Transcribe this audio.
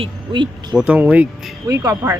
Week. প্রথম week. Week offer.